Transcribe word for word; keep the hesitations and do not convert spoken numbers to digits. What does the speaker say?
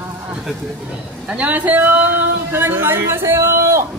부탁드립니다. 안녕하세요. 사장님 많이 파세요.